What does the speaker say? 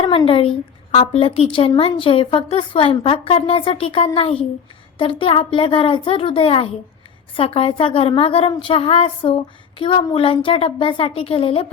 मंडळी, आपलं किचन म्हणजे फक्त स्वयंपाक करण्याचं ठिकाण नाही, तर ते आपल्या घराचं हृदय आहे. सकाळचा गरमागरम चहा असो किंवा मुलांच्या डब्यासाठी केलेले.